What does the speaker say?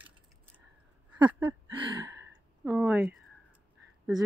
Ой.